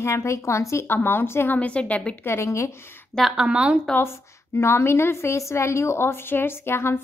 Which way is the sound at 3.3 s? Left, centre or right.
Centre.